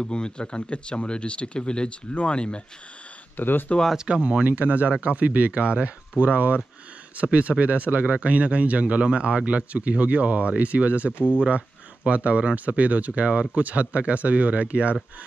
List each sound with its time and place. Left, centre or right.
0.0 s speech: left
3.3 s speech: left
3.9 s speech: centre
4.2 s speech: right
4.5 s speech: right